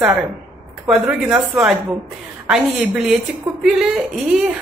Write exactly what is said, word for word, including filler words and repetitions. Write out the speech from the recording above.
К подруге на свадьбу. Они ей билетик купили и